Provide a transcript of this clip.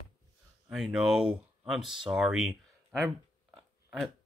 I know. I'm sorry. I.